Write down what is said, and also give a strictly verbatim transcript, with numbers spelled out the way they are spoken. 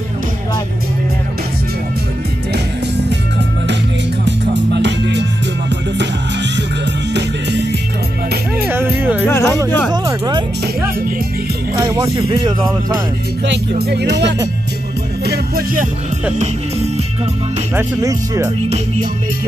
Hey, how are you? Good, how you doing? Zolark, right? Yeah. I watch your videos all the time. Thank you. Hey, you know what? We're gonna put you. Nice to meet you.